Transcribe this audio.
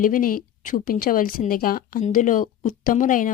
తెలివిని చూపించవలసిందిగా అందులో ఉత్తములైన.